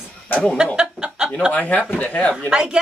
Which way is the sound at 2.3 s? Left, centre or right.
Right.